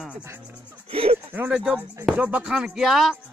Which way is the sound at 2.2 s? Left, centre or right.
Right.